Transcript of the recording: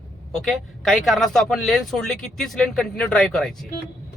Okay, काही कारणास्तव आपण लेन सोडली की तीच लेन कंटिन्यू ड्राईव्ह करायची.